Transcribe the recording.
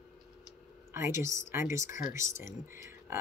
I'm just cursed, and